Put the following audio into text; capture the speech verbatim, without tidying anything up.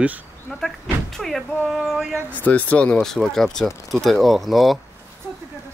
No tak czuję, bo jak... Z tej strony masz chyba kapcia. Tutaj, o, no. Co ty gadasz?